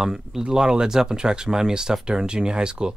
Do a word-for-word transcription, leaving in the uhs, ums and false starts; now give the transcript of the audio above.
Um, a lot of Led Zeppelin tracks remind me of stuff during junior high school.